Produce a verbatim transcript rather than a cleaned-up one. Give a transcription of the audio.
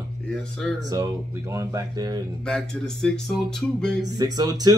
Yes, sir. So we going back there and back to the six oh two, baby. six oh two.